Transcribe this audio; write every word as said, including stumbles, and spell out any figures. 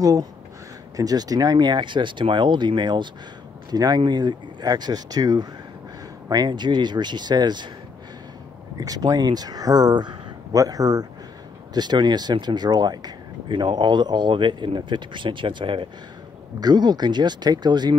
Google can just deny me access to my old emails, denying me access to my Aunt Judy's, where she says, explains her, what her dystonia symptoms are like. You know, all, all of it, and the fifty percent chance I have it. Google can just take those emails.